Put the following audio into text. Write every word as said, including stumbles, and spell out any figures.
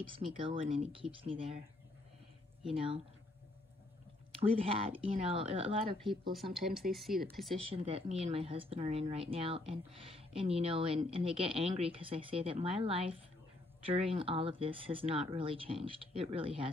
Keeps me going and he keeps me there, you know. We've had, you know, a lot of people, sometimes they see the position that me and my husband are in right now, and, and you know, and, and they get angry 'cause I say that my life during all of this has not really changed. It really has.